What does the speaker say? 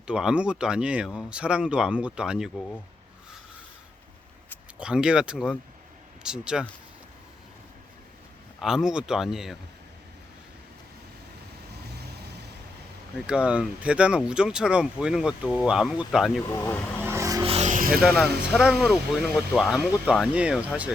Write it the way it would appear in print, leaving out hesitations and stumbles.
또 아무것도 아니에요. 사랑도 아무것도 아니고 관계 같은 건 진짜 아무것도 아니에요. 그러니까 대단한 우정처럼 보이는 것도 아무것도 아니고 대단한 사랑으로 보이는 것도 아무것도 아니에요, 사실.